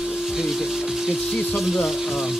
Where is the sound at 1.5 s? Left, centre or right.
Centre.